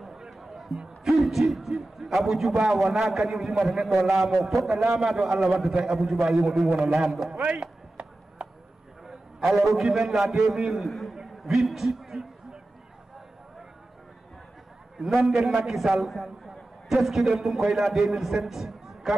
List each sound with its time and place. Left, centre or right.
0.0 s a man's voice: centre
7.6 s chop: right
9.0 s a sound: centre
9.8 s a man's voice: centre
11.1 s a sound: centre
15.0 s a man's voice: centre